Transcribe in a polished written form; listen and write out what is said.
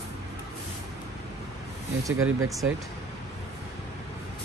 এই হচ্ছে গাড়ির ব্যাক সাইড।